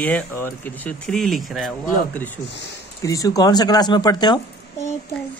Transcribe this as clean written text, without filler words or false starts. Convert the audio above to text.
ये और क्रिशु 3 लिख रहा है। वाह क्रिशु, क्रिशु कौन से क्लास में पढ़ते हो?